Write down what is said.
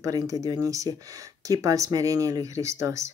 Părinte Dionisie, chip al smereniei lui Hristos.